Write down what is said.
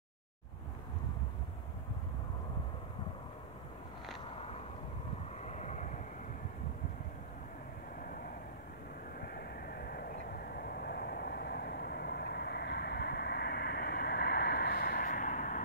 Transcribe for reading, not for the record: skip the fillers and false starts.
(no speech)